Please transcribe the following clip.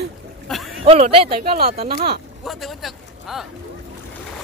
Ô lột đây tới có lọt tao nó hả?